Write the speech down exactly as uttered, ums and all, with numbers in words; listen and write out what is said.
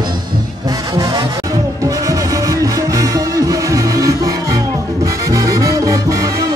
Poderoso, listo, listo, listo, listo, listo. Luego,